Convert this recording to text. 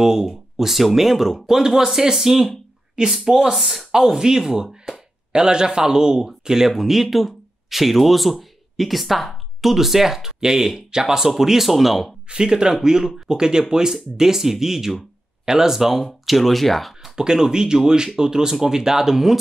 O seu membro? Quando você sim expôs ao vivo, ela já falou que ele é bonito, cheiroso e que está tudo certo. E aí, já passou por isso ou não? Fica tranquilo, porque depois desse vídeo elas vão te elogiar. Porque no vídeo hoje eu trouxe um convidado muito